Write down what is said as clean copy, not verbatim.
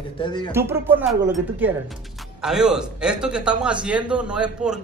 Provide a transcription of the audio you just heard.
Tú propon algo, lo que tú quieras. Amigos, esto que estamos haciendo no es por